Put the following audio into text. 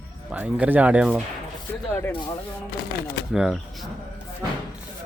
ഭയങ്കര ജാടയാണല്ലോ. ആ.